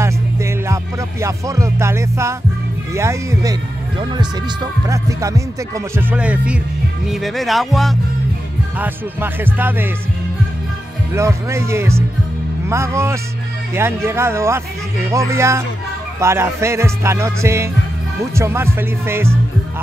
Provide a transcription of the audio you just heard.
De la propia fortaleza, y ahí ven, yo no les he visto prácticamente, como se suele decir, ni beber agua a sus majestades los Reyes Magos, que han llegado a Segovia para hacer esta noche mucho más felices.